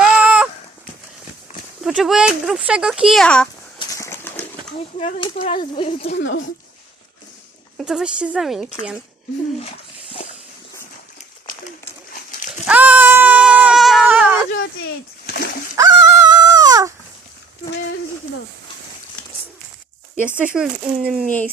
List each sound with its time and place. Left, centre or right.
0.0 s a sound: centre
1.8 s speech: centre
3.8 s horse: centre
4.9 s speech: left
6.1 s speech: left
7.8 s speech: centre
12.6 s a sound: centre
15.3 s splash: left
15.7 s dog: centre
20.1 s speech: centre